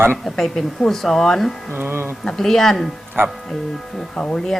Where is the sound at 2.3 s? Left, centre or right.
Centre.